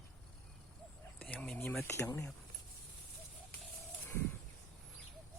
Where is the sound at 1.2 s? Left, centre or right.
Left.